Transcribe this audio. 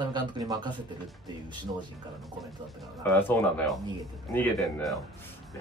監督に任せてるっていう首脳陣からのコメントだったからな。あ、そうなのよ。逃げてた。逃げてんのよ。